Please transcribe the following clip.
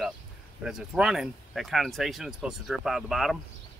Up. But as it's running, that condensation is supposed to drip out of the bottom.